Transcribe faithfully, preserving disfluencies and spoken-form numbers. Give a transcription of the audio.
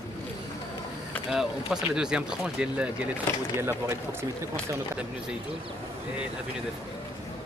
Euh, on passe à la deuxième tranche ديال ديال les travaux ديال la voirie de proximité concerne l'avenue Zaytoun et l'avenue des Forêts.